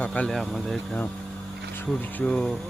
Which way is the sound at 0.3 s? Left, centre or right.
Centre.